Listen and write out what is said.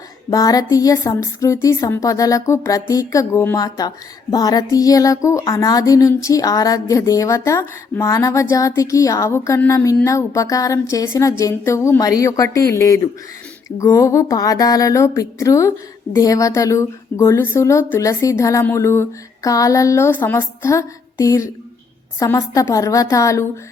భారతీయ సంస్కృతి సంపదలకు ప్రతీక గోమాత. భారతీయులకు అనాది నుంచి ఆరాధ్య దేవత. మానవ జాతికి ఆవు కన్నా మిన్న ఉపకారం చేసిన జంతువు మరియొకటి లేదు. గోవు పాదాలలో పితృ దేవతలు, గొలుసులో తులసి దళములు, కాళ్ళలో సమస్త పర్వతాలు.